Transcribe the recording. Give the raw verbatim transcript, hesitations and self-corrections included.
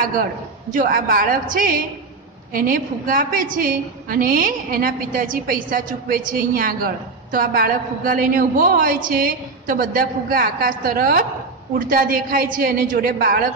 આગળ જો આ બાળક છે એને ફુગ્ગા આપે છે અને એના પિતાજી પૈસા ચૂકવે છે અહીંયા આગળ. તો આ બાળક ફુગ્ગા લઈને ઊભો હોય છે, તો બધા ફુગ્ગા આકાશ તરફ ઉડતા દેખાય છે અને જોડે બાળક.